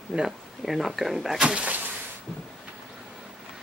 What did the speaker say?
No, you're not going back in.